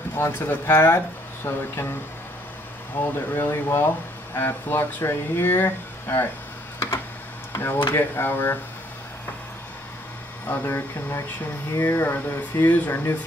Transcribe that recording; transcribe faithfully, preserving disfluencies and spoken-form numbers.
Onto the pad so it can hold it really well. Add flux right here. All right, now we'll get our other connection here, or the fuse, our new